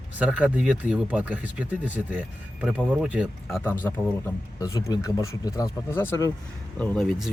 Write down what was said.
В 49 випадках із 50 при повороті, а там за поворотом зупинка маршрутних транспортних засобів, ну, навіть.